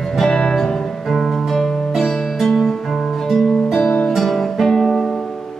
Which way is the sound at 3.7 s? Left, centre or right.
Centre.